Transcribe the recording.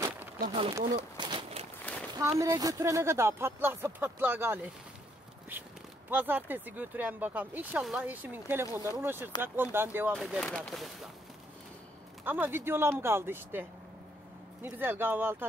Bakalım onu tamire götürene kadar patlarsa patlar gali. Pazartesi götüren bakalım. İnşallah eşimin telefondan ulaşırsak ondan devam ederiz arkadaşlar. Ama videolam kaldı işte. Ne güzel kahvaltı.